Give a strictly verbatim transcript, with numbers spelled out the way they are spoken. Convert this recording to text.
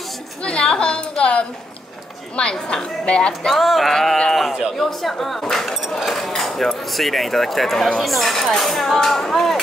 那你要喝那个麦茶，没啊。あ有像啊。では、睡蓮いただきたいと思います。はい。